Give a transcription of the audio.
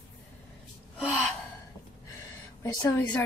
My stomach's starting.